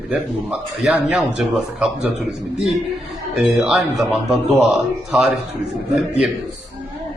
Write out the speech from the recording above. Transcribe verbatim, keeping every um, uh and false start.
Bile bulunmakta. Yani yalnızca burası kaplıca turizmi değil, e, aynı zamanda doğa, tarih turizmi de diyebiliriz.